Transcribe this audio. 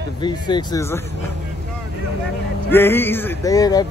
The V6 is. Yeah, he's there. That.